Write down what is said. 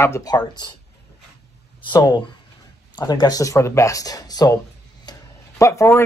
The parts. So I think that's just for the best. So, but for